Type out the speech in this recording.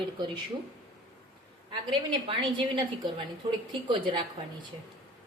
Add કરીશું. આ ગ્રેવીને પાણી જેવી નથી કરવાની, થોડીક થીક જ રાખવાની છે.